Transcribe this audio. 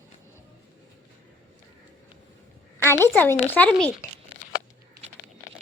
आणि चवीनुसार मीठ.